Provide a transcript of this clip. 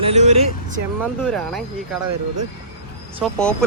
പുനലൂര് ചെമ്മന്തൂരാണ് ഈ കട വരുന്നത്. സോ